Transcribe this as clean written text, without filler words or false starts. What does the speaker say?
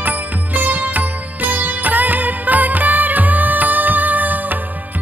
Kalpataru.